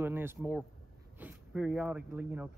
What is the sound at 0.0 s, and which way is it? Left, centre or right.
Speech, centre.